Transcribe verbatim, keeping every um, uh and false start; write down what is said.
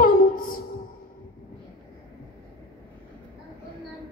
Pomóc.